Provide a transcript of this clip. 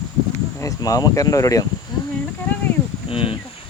Mama കയറേണ്ട പരിപാടിയാണ്. മേലെ കയറാൻ കഴിയൂ.